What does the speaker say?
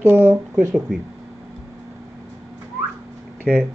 Questo qui, che